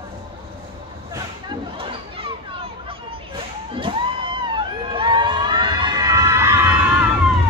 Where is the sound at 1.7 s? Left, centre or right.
Right; by 7.0 s centre.